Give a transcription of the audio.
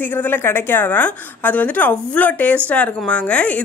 சீக்கிரத்தில் கிடைக்காதான். அது வந்துட்டு அவ்வளோ டேஸ்ட்டாக இருக்குமாங்க.